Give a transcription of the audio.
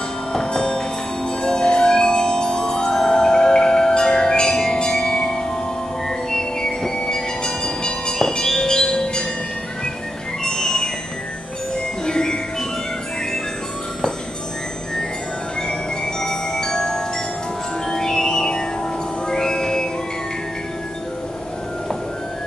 (no speech)